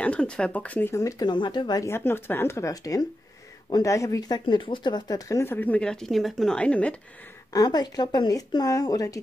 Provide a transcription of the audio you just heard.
Anderen zwei Boxen, die ich noch mitgenommen hatte, weil die hatten noch zwei andere da stehen. Und da ich ja, wie gesagt, nicht wusste, was da drin ist, habe ich mir gedacht, ich nehme erstmal nur eine mit. Aber ich glaube, beim nächsten Mal oder die